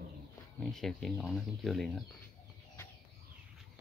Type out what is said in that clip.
Mấy xe kia ngọn nó cũng chưa liền hết.